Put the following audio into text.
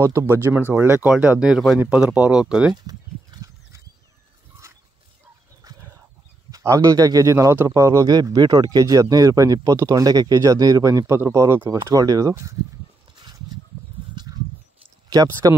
30, ಬಜ್ಜಿ ಮೆಣಸು ಒಳ್ಳೆ ಕ್ವಾಲಿಟಿ 15 ರೂಪಾಯಿಂದ 20 ರೂಪಾಯಿವರೆಗೂ ಹೋಗ್ತದೆ. ಹಾಗಲಕಾಯಿ ಕೆಜಿ 40 ರೂಪಾಯಿವರೆಗೂ ಹೋಗಿದೆ. ಬೀಟ್ರೋಟ್ ಕೆಜಿ 15 ರೂಪಾಯಿಂದ 20, ತೊಂಡೆಕಾಯಿ ಕೆಜಿ 15 ರೂಪಾಯಿಂದ 20 ರೂಪಾಯಿವರೆಗೂ ಹೋಗ್ತದೆ. ಫಸ್ಟ್ ಕ್ವಾಲಿಟಿ ಇರೋದು. ಕ್ಯಾಪ್ಸಿಕಮ್.